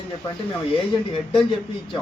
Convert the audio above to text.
చెప్పంటే మేము agent head అని చెప్పి ఇచ్చాం.